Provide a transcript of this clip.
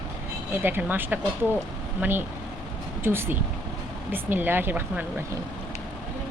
এই দেখেন মাছটা কত মানে জুসি। বিসমিল্লাহির রহমানির রহিম।